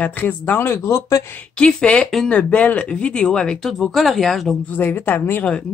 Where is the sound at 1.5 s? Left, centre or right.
Centre.